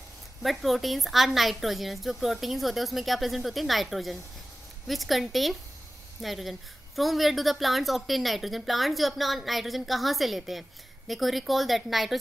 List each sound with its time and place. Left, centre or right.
0.4 s a woman's voice: centre